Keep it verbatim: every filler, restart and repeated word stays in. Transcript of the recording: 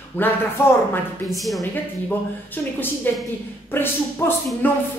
Un'altra forma di pensiero negativo sono i cosiddetti presupposti non